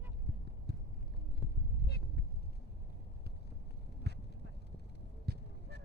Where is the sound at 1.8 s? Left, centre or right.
Left.